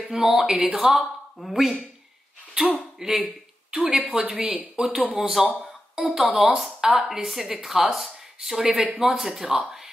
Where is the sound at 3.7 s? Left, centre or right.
Right.